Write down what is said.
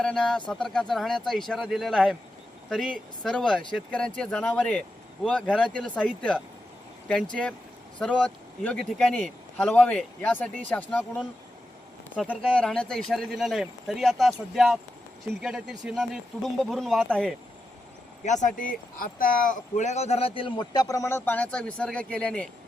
सतर्क राहण्याचा इशारा दिलेला आहे. तरी सर्व शेतकऱ्यांचे जनावरे व घरातील साहित्य त्यांचे सर्व योग्य ठिकाणी हलवावे यासाठी शासनाकडून सतर्क राहण्याचा इशारा दिलेला आहे. तरी आता सध्या शिंदखेड्यातील सीना नदी तुडुंब भरून वाहत आहे. यासाठी आता कोळेगाव धरणातील मोठ्या प्रमाणात पाण्याचा विसर्ग केल्याने.